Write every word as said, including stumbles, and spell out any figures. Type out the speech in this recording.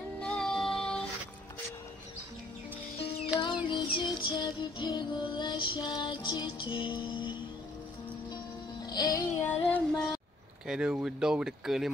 ကဲတော့ we do with the curly.